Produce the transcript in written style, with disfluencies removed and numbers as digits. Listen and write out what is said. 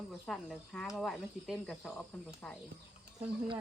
บ่สั้นเลยหามาไว้มันสิเต็มกระสอบคันบ่ใส่เทิงเฮือน